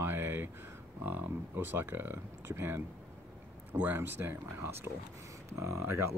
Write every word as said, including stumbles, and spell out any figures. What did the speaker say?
Um, Osaka, Japan, where I'm staying at my hostel. Uh, I got